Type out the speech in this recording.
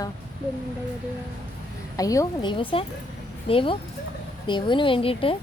അയ്യോ ദേവുസേ, ദേവുവിന് വേണ്ടിയിട്ട്.